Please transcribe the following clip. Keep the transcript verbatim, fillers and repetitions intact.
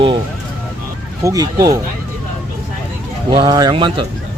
고기 있고, 와, 양 많다.